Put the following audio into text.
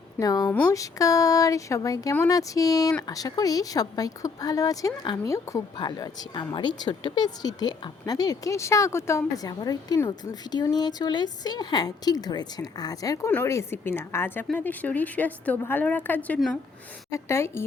নমস্কার, সবাই কেমন আছেন? আশা করি সবাই খুব ভালো আছেন। আমিও খুব ভালো আছি। আমার এই ছোট্ট পেজটিতে আপনাদেরকে স্বাগতম। আজ আবারও একটি নতুন ভিডিও নিয়ে চলে এসেছি। হ্যাঁ, ঠিক ধরেছেন, আজ আর কোনো রেসিপি না। আজ আপনাদের শরীর স্বাস্থ্য ভালো রাখার জন্য একটা